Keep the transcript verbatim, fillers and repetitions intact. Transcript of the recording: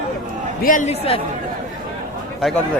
বিয়াল্লিশশো আছে। ভাই কত?